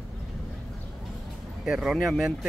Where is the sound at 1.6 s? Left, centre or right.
Centre.